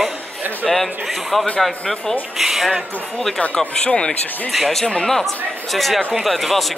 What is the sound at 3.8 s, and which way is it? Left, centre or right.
Speech, centre.